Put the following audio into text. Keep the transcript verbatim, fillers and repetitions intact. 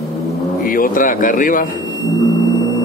Y otra acá arriba.